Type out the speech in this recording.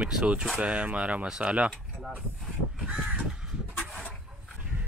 Mix हो चुका है हमारा मसाला।